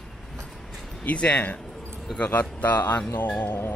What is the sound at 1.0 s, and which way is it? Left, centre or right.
Speech, left.